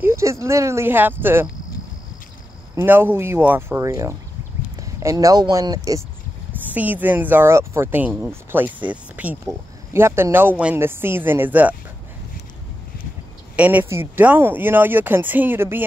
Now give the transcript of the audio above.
You just literally have to know who you are for real. And know when it's seasons are up for things, places, people. You have to know when the season is up. And if you don't, you'll continue to be